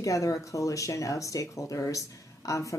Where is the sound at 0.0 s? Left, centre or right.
Left.